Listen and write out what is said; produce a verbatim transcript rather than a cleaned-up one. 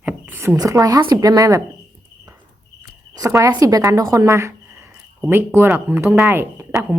แบบสูงสักร้อยห้าสิบได้ไหมแบบ สักร้อยห้าสิบด้วยกันทุกคนมา ผมไม่กลัวหรอกผมต้องได้ถ้าผม